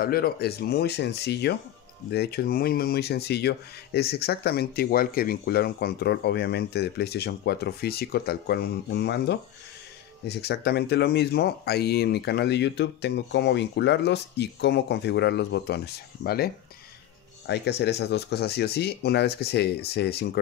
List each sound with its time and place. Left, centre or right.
0.0 s speech: left